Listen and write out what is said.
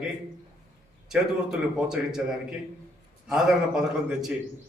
చేతి వృత్తుల్ని ప్రోత్సహించేదానికి ఆదరణ పథకం తెచ్చి.